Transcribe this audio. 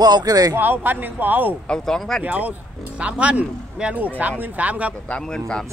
บ่เอาแค่ไหน บ่เอา 1,000 บ่เอา เอา 2,000 เดี๋ยว 3,000 แม่ลูก 33,000 ครับ 33,000